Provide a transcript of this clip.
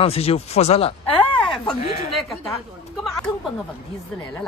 事体就复杂了。 哎，问题就来搿搭。葛末根本个问题是来了